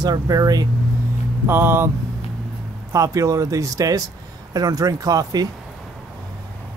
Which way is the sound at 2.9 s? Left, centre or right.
Right.